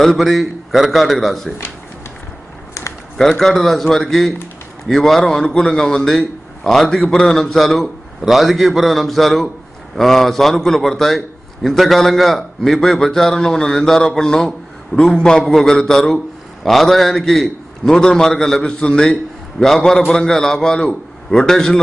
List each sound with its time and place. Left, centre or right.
0.0 s a man's voice: centre
2.8 s a sound: left
3.2 s a man's voice: centre